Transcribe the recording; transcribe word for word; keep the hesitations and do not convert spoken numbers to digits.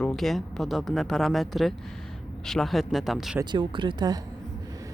Drugie, podobne parametry. Szlachetne, tam trzecie ukryte.